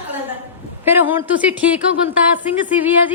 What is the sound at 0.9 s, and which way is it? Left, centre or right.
Speech, centre.